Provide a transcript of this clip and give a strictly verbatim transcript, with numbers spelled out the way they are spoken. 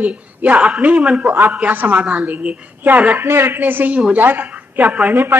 या अपने ही मन को आप क्या समाधान देंगे? क्या रटने रटने से ही हो जाएगा? क्या पढ़ने पढ़ने?